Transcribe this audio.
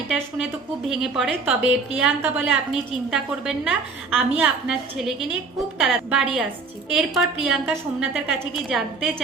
এটা শুনে তো খুব ভেঙে পড়ে। তবে প্রিয়াঙ্কা বলে, আপনি চিন্তা করবেন না, আমি আপনার ছেলেকে নিয়ে খুব তাড়াতাড়ি বাড়ি আসছি। এরপর প্রিয়াঙ্কা সোমনাথের কাছে গিয়ে জানতে